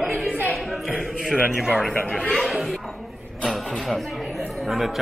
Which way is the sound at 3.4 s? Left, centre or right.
Centre.